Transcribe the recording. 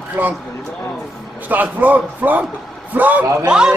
Flank. Stark, Flank, Flank, Flank!